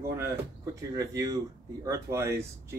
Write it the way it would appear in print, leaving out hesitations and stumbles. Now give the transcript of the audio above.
I'm going to quickly review the Earthwise